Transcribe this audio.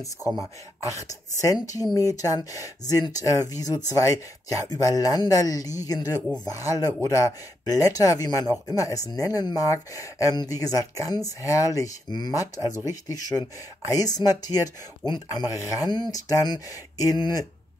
1,8 Zentimetern, sind wie so zwei, ja, übereinander liegende Ovale oder Blätter, wie man auch immer es nennen mag. Wie gesagt, ganz herrlich matt, also richtig schön eismattiert und am Rand dann in